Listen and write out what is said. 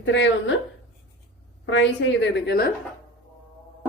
ഇത്രയൊന്ന് fry ചെയ്തെടുക്കണം.